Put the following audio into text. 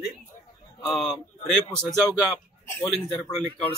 రేపు సజావుగా పోలింగ్ జరపడానికి కావాల్సిన.